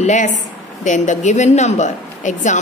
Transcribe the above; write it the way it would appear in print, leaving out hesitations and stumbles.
Less than the given number. Example.